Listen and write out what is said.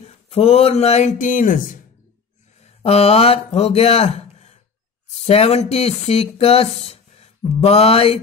4 19 are हो गया 76 by.